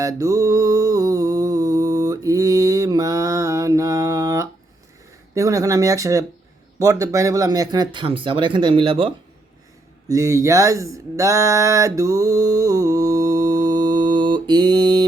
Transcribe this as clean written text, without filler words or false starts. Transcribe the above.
ঈমানা। দেখুন, এখন আমি একসাথে পড়তে পারি বলে আমি এখানে থামছি, আবার এখান থেকে মিলাবো। লিয়াজদাদু।